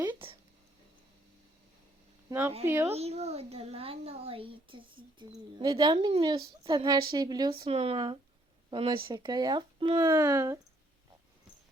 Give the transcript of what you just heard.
Evet. Ne yapıyor? Ben bilmiyordum anne o haritası. Neden bilmiyorsun? Sen her şeyi biliyorsun ama. Bana şaka yapma.